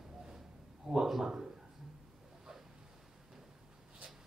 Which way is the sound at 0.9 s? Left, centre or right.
Centre.